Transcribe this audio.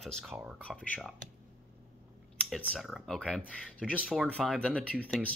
Office, car, coffee shop, etc. Okay, so just 4 and 5, then the two things.